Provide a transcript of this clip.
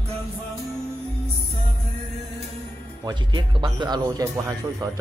Ngoài chi tiết các bác cứ alo cho em qua hai số điện thoại.